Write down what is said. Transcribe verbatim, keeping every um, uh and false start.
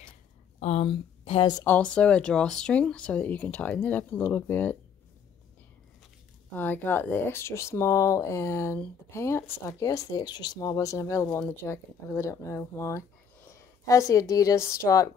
Um, has also a drawstring so that you can tighten it up a little bit. I got the extra small and the pants. I guess the extra small wasn't available on the jacket. I really don't know why. Has the Adidas striped.